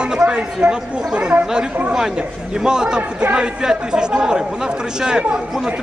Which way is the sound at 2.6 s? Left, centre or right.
Centre.